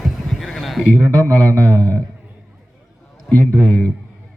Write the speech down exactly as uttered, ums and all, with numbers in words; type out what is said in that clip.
இரண்டாம் நாளான இன்று.